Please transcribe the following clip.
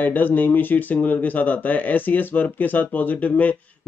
Does नहीं, she it singular के साथ आता है। SES verb के साथ पॉजिटिव में।